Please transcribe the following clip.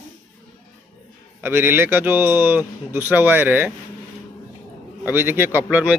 अभी रिले का जो दूसरा वायर है, अभी देखिए कपलर में।